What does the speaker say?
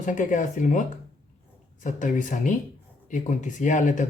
संख्या काय असतील मग? 27 आणि 29 या आल्या त्या.